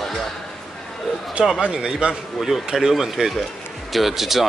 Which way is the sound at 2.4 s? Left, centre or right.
Centre.